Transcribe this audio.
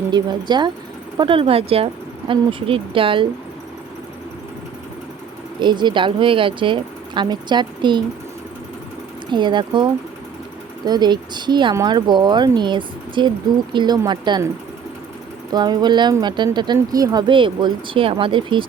ভেন্ডি ভাজা, পটল ভাজা আর মুসুরির ডাল। এই যে ডাল হয়ে গেছে, আমের চাটনি। এই যে দেখো, তো দেখছি আমার বর নিয়ে এসছে 2 কিলো মাটন। তো আমি বললাম মাটন টাটন কি হবে? বলছে আমাদের ফিস্ট।